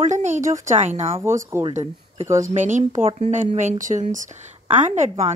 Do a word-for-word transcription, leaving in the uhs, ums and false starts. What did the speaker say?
Golden Age of China was golden because many important inventions and advancements.